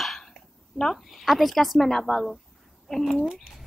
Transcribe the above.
No. A teďka jsme na valu.